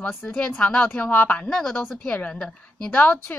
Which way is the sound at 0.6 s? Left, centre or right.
Centre.